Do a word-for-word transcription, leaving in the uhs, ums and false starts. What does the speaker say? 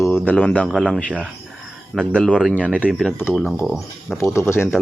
Dalawang dangka lang siya. Nagdalwa rin yan. Ito yung pinagputulan ko. Oh. Naputol kasi yung